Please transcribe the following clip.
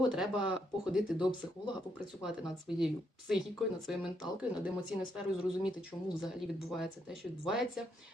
Треба походити до психолога, попрацювати над своєю психікою, над своєю менталкою, над емоційною сферою, зрозуміти, чому взагалі відбувається те, що відбувається.